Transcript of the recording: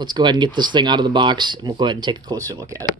Let's go ahead and get this thing out of the box, and we'll go ahead and take a closer look at it.